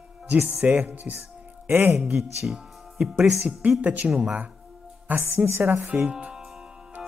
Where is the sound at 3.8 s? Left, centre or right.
Right.